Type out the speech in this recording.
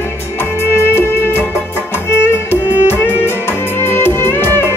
(no speech)